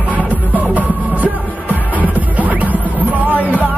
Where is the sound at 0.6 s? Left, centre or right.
Right.